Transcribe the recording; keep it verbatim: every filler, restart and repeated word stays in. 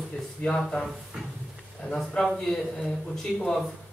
Свята. Насправді очікував.